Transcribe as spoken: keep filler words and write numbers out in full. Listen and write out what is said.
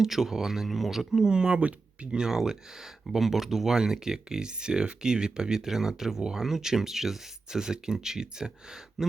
Нічого вони не можуть. Ну, мабуть, підняли бомбардувальник якийсь, в Києві повітряна тривога. Ну, чим це закінчиться? Не.